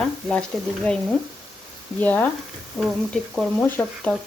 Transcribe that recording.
লাস্টের দিকে যাইমু, গিয়া রুম ঠিক করমু, সবটা।